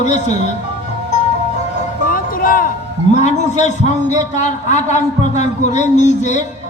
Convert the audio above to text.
করেছে মানুষের সঙ্গে তার আদান প্রদান করে নিজের।